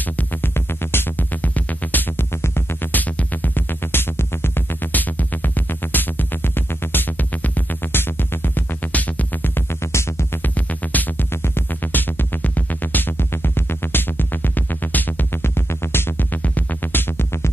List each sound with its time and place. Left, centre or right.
0.3 s music: left
2.4 s music: left
2.9 s music: left
3.9 s music: left
4.9 s music: left
8.0 s music: left
8.9 s music: left
9.7 s music: left
10.4 s music: left
11.4 s music: left